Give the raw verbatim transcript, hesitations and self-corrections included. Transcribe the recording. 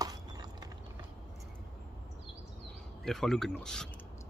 Der volle Genuss.